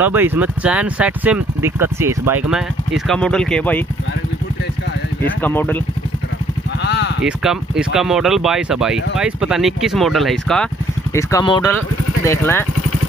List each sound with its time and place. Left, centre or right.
0.0 s speech: centre
5.4 s speech: centre
6.8 s a sound: left
7.2 s speech: centre